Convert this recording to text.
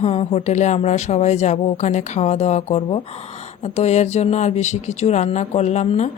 হোটেলে আমরা সবাই যাব, ওখানে খাওয়া দাওয়া করব। তো এর জন্য আর বেশি কিছু রান্না করলাম না।